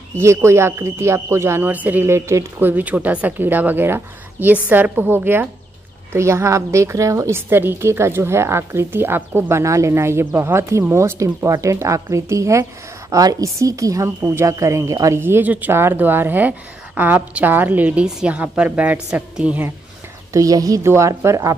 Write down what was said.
ये कोई आकृति आपको जानवर से रिलेटेड, कोई भी छोटा सा कीड़ा वगैरह, ये सर्प हो गया। तो यहाँ आप देख रहे हो इस तरीके का जो है आकृति आपको बना लेना है। ये बहुत ही मोस्ट इम्पॉर्टेंट आकृति है और इसी की हम पूजा करेंगे। और ये जो चार द्वार है, आप चार लेडीज यहाँ पर बैठ सकती हैं। तो यही द्वार पर आप।